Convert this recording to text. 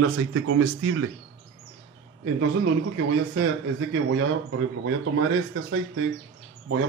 Aceite comestible. Entonces lo único que voy a hacer es de que por ejemplo, voy a tomar este aceite, voy a